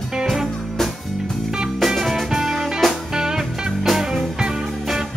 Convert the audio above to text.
(no speech)